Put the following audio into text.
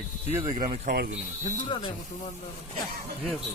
ঠিক আছে, গ্রামে খাওয়ার জন্য। হিন্দুরা নেই, মুসলমানরা। ঠিক আছে।